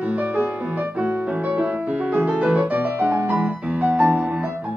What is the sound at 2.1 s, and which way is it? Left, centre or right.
Music, right.